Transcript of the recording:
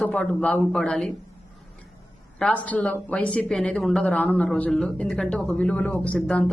పాటు బాగుపడాలి. రాష్ట్రంలో వైసీపీ అనేది ఉండదు రానున్న రోజుల్లో. ఎందుకంటే ఒక విలువలు, ఒక సిద్ధాంతం.